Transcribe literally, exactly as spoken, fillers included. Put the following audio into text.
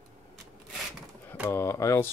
Uh, I also